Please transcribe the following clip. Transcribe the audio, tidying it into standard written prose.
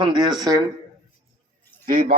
দিয়েছেন। এই।